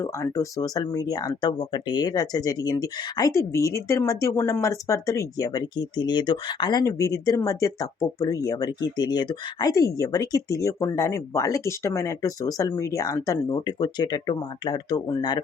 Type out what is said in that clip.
అంటూ social media అంతా ఒకటే రచ్చ జరిగింది. అయితే వీరిద్దరి మధ్య ఉన్న మనస్పర్ధలు ఎవరికీ తెలియదు. అలానే వీరిద్దరి మధ్య తప్పొప్పులు ఎవరికీ తెలియదు. అయితే ఎవరికీ తెలియకుండానే వాళ్ళకి ఇష్టమైనట్టు సోషల్ మీడియా అంతా నోటికొచ్చేటట్టు మాట్లాడుతూ ఉన్నారు.